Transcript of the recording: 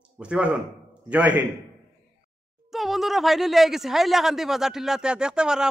বুঝতে পারছইন? জয় হিন্দ। তো বন্ধুরা, ফাইনালি I গেছি হাইলাকান্দি বাজার টিলাতে। আর দেখতে পাররা।